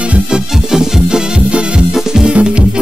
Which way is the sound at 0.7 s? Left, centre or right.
Centre.